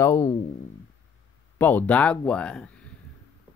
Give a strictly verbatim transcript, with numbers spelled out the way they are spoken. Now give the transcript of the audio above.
O pau d'água.